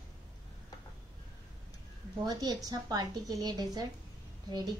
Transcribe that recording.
बहुत ही अच्छा पार्टी के लिए डेजर्ट रेडी।